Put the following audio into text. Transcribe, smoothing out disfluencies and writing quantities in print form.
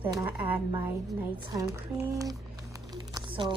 Then I add my nighttime cream. So